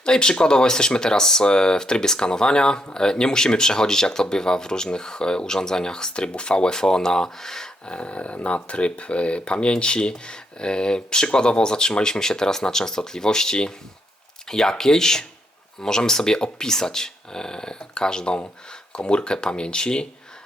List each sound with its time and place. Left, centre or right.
0.0 s speech: left
7.9 s speech: left